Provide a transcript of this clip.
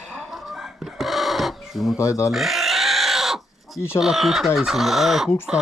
Şu yumurtayı da alayım. İnşallah kurt değilsindir. Eğer kurtsan